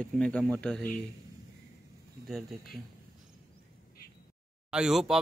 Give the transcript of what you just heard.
में का मोटर है ये, इधर देखिए। I hope आप।